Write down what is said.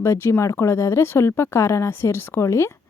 ಬಜ್ಜಿ ಮಾಡ್ಕೊಳ್ಳೋದಾದರೆ ಸ್ವಲ್ಪ ಖಾರನ ಸೇರಿಸ್ಕೊಳ್ಳಿ.